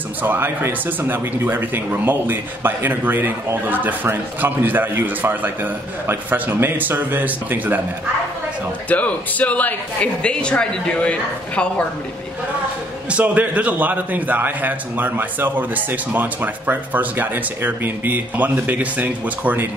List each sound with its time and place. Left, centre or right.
0.2 s speech: right
8.8 s a man's voice: centre
13.1 s speech: centre